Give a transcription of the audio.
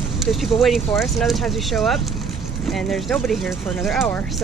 There's people waiting for us, and other times we show up and there's nobody here for another hour.